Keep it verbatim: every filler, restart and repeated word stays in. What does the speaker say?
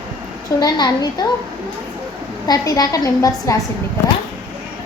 చూడండి, అన్విత్ థర్టీ దాకా నెంబర్స్ రాసింది ఇక్కడ.